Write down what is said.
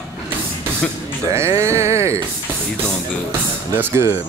Dang. He's doing good. That's good.